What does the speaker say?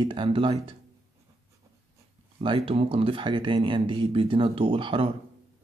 And light. Light، وممكن نضيف حاجة تاني and heat، بيدينا الضوء والحرارة.